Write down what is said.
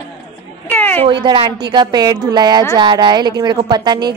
तो इधर आंटी का पैर धुलाया जा रहा है, लेकिन मेरे को पता नहीं।